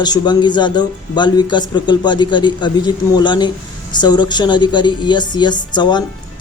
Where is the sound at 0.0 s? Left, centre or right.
Centre.